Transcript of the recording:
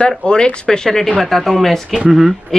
Sir और एक speciality बताता हूँ मैं इसकी।